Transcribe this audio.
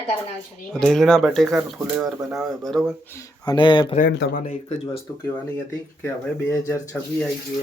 રીંગણા બટેકા ફુલેવર બનાવે, બરોબર. અને ફ્રેન્ડ, તમને એક જ વસ્તુ કહેવાની હતી કે હવે 2026 આવી ગયું.